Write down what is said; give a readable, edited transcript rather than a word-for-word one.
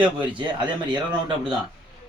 போயிடுச்சு. அதே மாதிரி 20 நோட்டு அப்படி தான்.